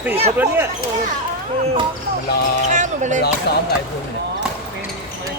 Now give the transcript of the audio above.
สี่ครบแล้วเนี่ย มันรอซ้อมกับไอ้คุณเนี่ย